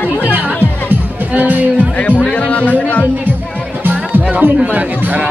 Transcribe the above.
හිටියා. ඒ වුණාට දිනා ගන්න බැරි වුණා දෙන්න.